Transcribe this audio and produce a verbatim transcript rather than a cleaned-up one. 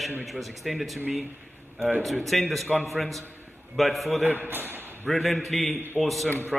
Which was extended to me uh, to attend this conference, but for the brilliantly awesome.